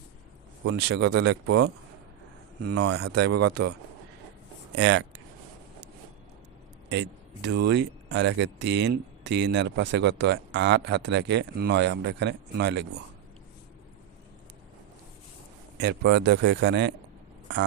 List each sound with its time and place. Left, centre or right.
0.6 s speech: right
2.9 s speech: right
6.8 s speech: right
15.8 s speech: right